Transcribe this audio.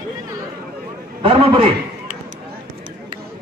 Dharmapuri.